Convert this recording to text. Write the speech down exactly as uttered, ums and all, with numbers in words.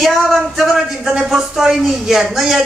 Ja vam tvrdim da ne postoji ni jedno.